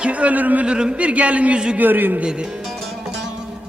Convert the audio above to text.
Ki ölür mülürüm bir gelin yüzü göreyim dedi.